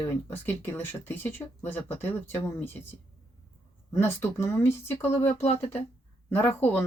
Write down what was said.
Оскільки лише 1000 ви заплатили в цьому місяці. В наступному місяці, коли ви оплатите, нараховано.